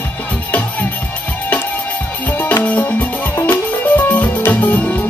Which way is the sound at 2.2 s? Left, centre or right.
Left.